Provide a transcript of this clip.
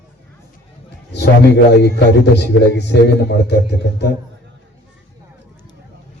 ಸ್ವಾಮಿಗಳಾಗಿ, ಕಾರ್ಯದರ್ಶಿಗಳಾಗಿ ಸೇವೆಯನ್ನು ಮಾಡ್ತಾ ಇರ್ತಕ್ಕಂಥ.